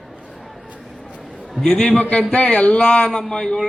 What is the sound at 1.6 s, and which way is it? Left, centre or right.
Speech, centre.